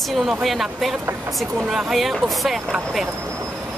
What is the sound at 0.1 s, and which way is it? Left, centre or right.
Speech, centre.